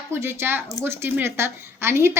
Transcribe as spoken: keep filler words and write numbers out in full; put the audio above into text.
पूजेच्या गोष्टी मिळतात. आणि ही.